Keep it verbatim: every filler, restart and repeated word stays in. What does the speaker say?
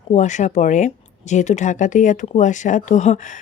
কুয়াশা পড়ে। যেহেতু ঢাকাতেই এত কুয়াশা, তো।